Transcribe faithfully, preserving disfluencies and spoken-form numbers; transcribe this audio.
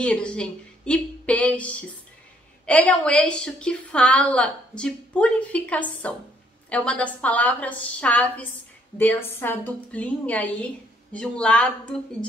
Virgem e Peixes, ele é um eixo que fala de purificação. É uma das palavras-chave dessa duplinha aí, de um lado e de